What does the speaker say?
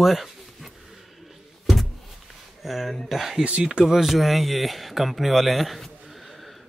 है। एंड ये seat covers जो हैं ये कंपनी वाले हैं।